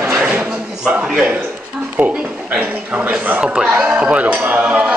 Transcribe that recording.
まあ、とりあえず。おう。はい、乾杯します。乾杯。乾杯だ。